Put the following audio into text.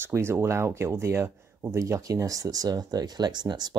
Squeeze it all out, get all the yuckiness that collects in that sponge.